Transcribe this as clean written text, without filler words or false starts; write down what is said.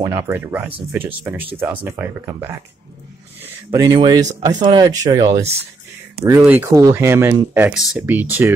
Coin-operated rides and Fidget Spinners 2000 if I ever come back. But anyways, I thought I'd show y'all this really cool Hammond XB2.